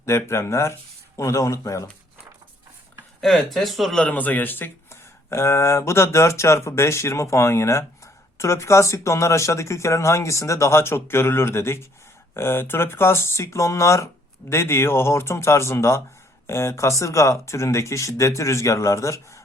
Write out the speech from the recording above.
Depremler. Bunu da unutmayalım. Evet, test sorularımıza geçtik. Bu da 4 çarpı 5 20 puan yine. Tropikal siklonlar aşağıdaki ülkelerin hangisinde daha çok görülür dedik. Tropikal siklonlar dediği o hortum tarzında kasırga türündeki şiddetli rüzgarlardır.